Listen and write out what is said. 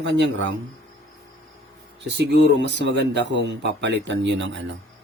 Kanyang RAM. So siguro mas maganda kung papalitan yun ng ano.